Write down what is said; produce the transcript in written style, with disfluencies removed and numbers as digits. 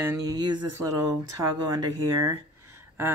And you use this little toggle under here.